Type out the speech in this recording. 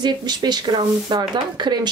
75 gramlıklardan krem.